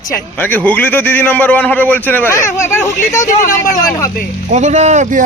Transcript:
চাই। মানে কি হুগলি তো দিদি নাম্বার 1 হবে বলছেন এবারে? হ্যাঁ, এবার হুগলিতেও দিদি নাম্বার 1 হবে। কতটা?